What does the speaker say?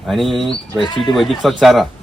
आणि SCT वैदिकचा चारा.